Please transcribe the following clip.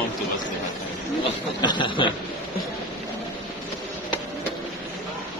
مامته بس.